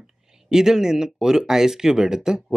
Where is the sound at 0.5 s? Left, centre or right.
Centre.